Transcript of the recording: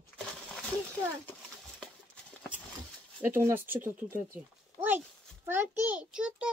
Еще. Это у нас что-то тут эти. Ой, смотри, что-то.